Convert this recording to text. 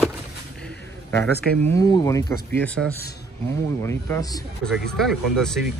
La verdad es que hay muy bonitas piezas, muy bonitas. Pues aquí está el Honda Civic.